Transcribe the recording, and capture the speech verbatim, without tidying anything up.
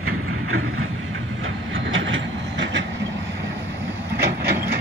(no speech)